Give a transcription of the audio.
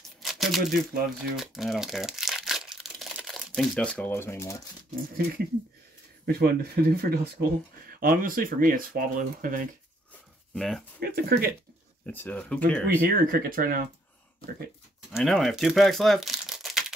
Bidoof loves you. I don't care. I think Duskull loves me more. Which one? Bidoof or Duskull? Honestly, for me, it's Swablu, I think. Meh. It's a cricket. It's, who cares? We hear crickets right now. Cricket. I know, I have 2 packs left.